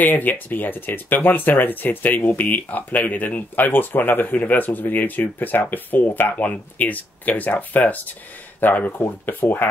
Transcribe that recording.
They have yet to be edited, but once they're edited, they will be uploaded. And I've also got another Whoniversals video to put out before that one goes out first, that I recorded beforehand.